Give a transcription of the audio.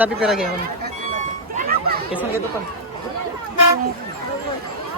Tapi pira घे. केसन घेतो पण.